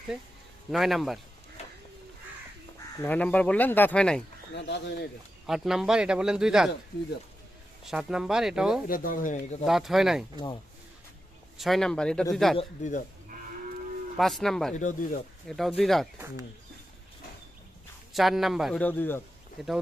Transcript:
9 number, 9 number বললেন দাঁত হয় নাই? না, দাঁত হয় না এটা। 8 নাম্বার, এটা বললেন দুই দাঁত। দুই দাঁত। 7 নাম্বার, এটাও এটা দাঁত হয় না, এটা দাঁত হয় নাই। না। 6 নাম্বার, এটা দুই দাঁত। দুই দাঁত। 5 নাম্বার, এটাও দুই দাঁত। এটাও দুই দাঁত। 4 নাম্বার, ওটাও দুই দাঁত। এটাও।